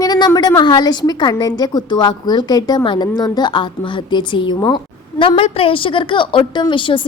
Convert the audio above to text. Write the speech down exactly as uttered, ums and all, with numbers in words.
അങ്ങനെ നമ്മുടെ മഹാലക്ഷ്മി കണ്ണന്റെ കുത്തുവാക്കുകൾ കേട്ട് മനം നൊന്ത് ആത്മഹത്യ ചെയ്യുമോ? നമ്മൾ പ്രേക്ഷകർക്ക് ഒട്ടും വിശ്വസി.